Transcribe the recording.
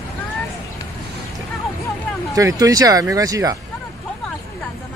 它好漂亮哦！就你蹲下来没关系的。它的头发是染的吗？